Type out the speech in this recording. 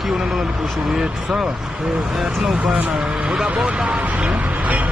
Unaenda unalipa ushuru yetu, sawa? Hatuna ubaya na wewe. Boda boda.